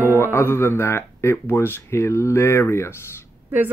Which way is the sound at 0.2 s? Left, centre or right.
Left.